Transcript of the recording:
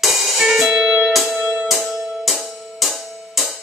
(no speech)